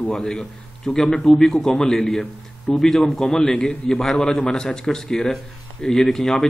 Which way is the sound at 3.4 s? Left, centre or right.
Centre.